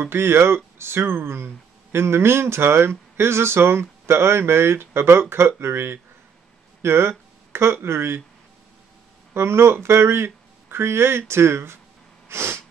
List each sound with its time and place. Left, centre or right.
0.0 s speech: right
9.3 s speech: right
12.3 s sneeze: right